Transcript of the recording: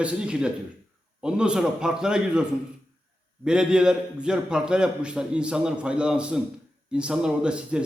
Kirletiyor. Ondan sonra parklara gidiyorsunuz. Belediyeler güzel parklar yapmışlar. İnsanlar faydalansın. İnsanlar orada stres.